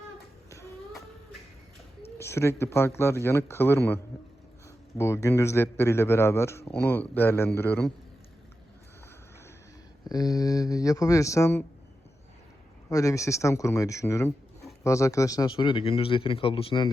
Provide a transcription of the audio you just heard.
Sürekli parklar yanık kalır mı? Bu gündüz ledleriyle beraber onu değerlendiriyorum. Yapabilirsem öyle bir sistem kurmayı düşünüyorum. Bazı arkadaşlar soruyordu, gündüz ledinin kablosu nerede?